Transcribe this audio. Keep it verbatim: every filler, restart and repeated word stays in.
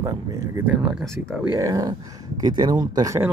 También. Aquí tienes una casita vieja, aquí tienes un tejeno.